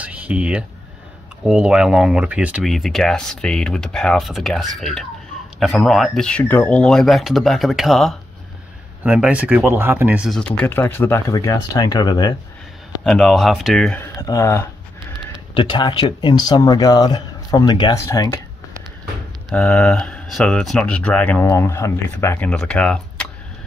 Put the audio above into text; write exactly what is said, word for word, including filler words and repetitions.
Here, all the way along what appears to be the gas feed with the power for the gas feed. Now if I'm right, this should go all the way back to the back of the car, and then basically what will happen is, is it'll get back to the back of the gas tank over there, and I'll have to uh, detach it in some regard from the gas tank, uh, so that it's not just dragging along underneath the back end of the car.